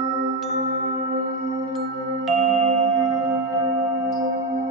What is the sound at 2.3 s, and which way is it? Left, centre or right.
Music, right.